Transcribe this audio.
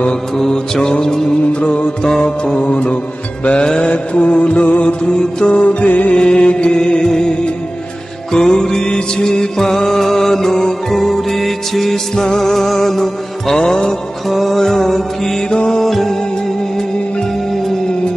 চন্দ্র তপন ব্যাকুল দ্রুত বেগে, করিছে পান করিছে স্নান অক্ষয় কিরণে।